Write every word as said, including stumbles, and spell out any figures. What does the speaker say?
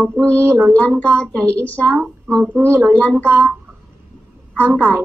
我归罗yan ka dai isang, 我归罗yan ka hangkai.